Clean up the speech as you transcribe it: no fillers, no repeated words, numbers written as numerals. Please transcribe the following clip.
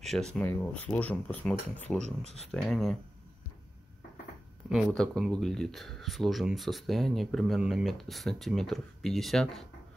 Сейчас мы его сложим, посмотрим в сложенном состоянии. Ну, вот так он выглядит в сложенном состоянии, примерно сантиметров 50.